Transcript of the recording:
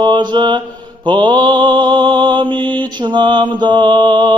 Боже, поміч нам дай.